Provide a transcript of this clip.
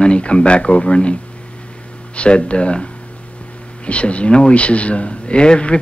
Then he come back over and he said, he says, you know, he says, every